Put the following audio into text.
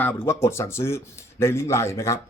หรือว่ากดสั่งซื้อในลิงก์ไลน์เห็นไหมครับ